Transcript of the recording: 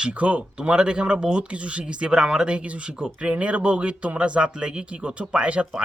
শিখো, তোমারা দেখে আমরা বহুত কিছু শিখেছি, এবার আমারা দেখে কিছু শিখো। ট্রেনের বগি তোমরা জাত লাগি কি করছো, পায়ের সাথে পা।